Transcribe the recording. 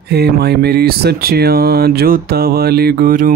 हे माई मेरी सच्चियाँ जोता वाली गुरु।